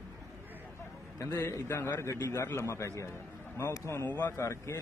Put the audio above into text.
کہندے ایداں کر، گڈی کر، لما پے کے آ جا۔ میں اوتھوں انووا کر کے۔